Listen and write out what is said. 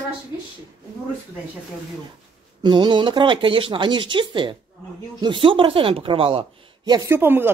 Ваши вещи? Уберу сюда, сейчас я уберу. Ну, на кровать, конечно. Они же чистые. Ну все, бросай нам покрывало. Я все помыла.